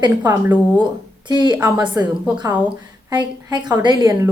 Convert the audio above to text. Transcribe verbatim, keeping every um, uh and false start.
เป็นความรู้ที่เอามาเสริมพวกเขาให้ให้เขาได้เรียน